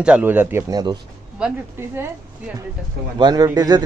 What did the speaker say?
चालू हो जाती है अपने यहाँ दोस्त। 150 से 300 तक। 150 से।